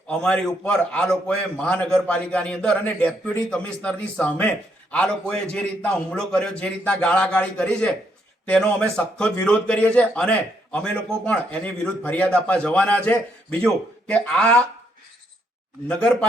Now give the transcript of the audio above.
અમારી ઉપર આ લોકોએ મહાનગરપાલિકાની અંદર અને ડેપ્યુટી કમિશનરની સામે આ લોકોએ જે રીતના હુમલો કર્યો, જે રીતના ગાળાગાળી કરી છે, તેનો અમે સખત વિરોધ કરીએ છીએ અને અમે લોકો પણ એની વિરુદ્ધ ફરિયાદ આપવા જવાના છે. બીજું કે આ નગરપાલિકા.